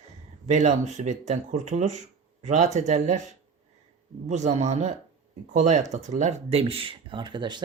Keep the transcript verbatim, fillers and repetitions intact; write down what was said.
Bela musibetten kurtulur, rahat ederler. Bu zamanı kolay atlatırlar demiş arkadaşlar.